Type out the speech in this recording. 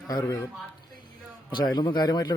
ആയുർവേദം. പക്ഷേ അതിലൊന്നും കാര്യമായിട്ടുള്ള.